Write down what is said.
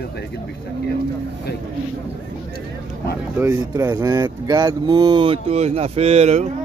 2.300. Gado muito hoje na feira, viu?